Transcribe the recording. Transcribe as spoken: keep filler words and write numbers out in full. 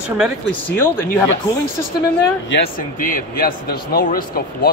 Hermetically sealed, and you have a Yes. cooling system in there? Yes, indeed. Yes, there's no risk of water.